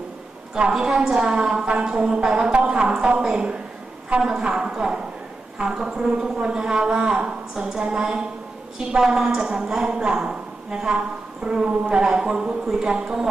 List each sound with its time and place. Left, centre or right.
0.5 s a woman's voice: centre